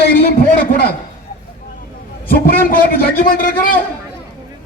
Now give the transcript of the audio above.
போடக்கூடாது. Supreme court judgement இருக்கிற.